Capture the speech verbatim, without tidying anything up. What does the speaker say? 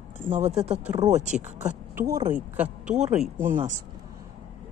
На вот этот ротик, который, который у нас.